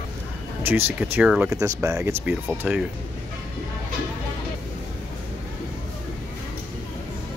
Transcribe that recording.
Juicy Couture, look at this bag. It's beautiful too.